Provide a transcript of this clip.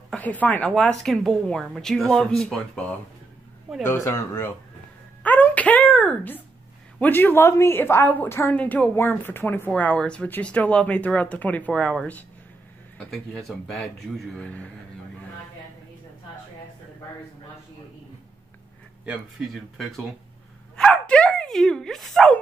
Okay, fine. Alaskan bullworm. Would you love That's from me? SpongeBob. Whatever. Those aren't real. I don't care. Just, would you love me if I turned into a worm for 24 hours? Would you still love me throughout the 24 hours? I think you had some bad juju in you. He's gonna toss your ass to the birds and watch you get eaten. Yeah, I'm gonna feed you the pixel. How dare you? You're so